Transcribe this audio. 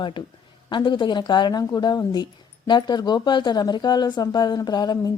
అందుకు తగిన కారణం కూడా ఉంది. డాక్టర్ గోపాల్ తన అమెరికాలో సంపాదన ప్రారంభించి.